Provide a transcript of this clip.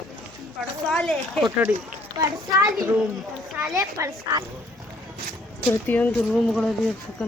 ಕೊಠಡಿ, ರೂಮ್. ಪ್ರತಿಯೊಂದು ರೂಮ್ಗಳಲ್ಲಿ ಇರ್ತಕ್ಕಂಥ.